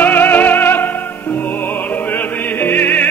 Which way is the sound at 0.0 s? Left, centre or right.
Left.